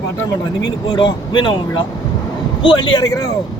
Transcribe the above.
Attend பண்ணுறேன். இந்த மீன் போயிடும், மீனவன் விழா. பூ அள்ளி இறக்கிறேன்.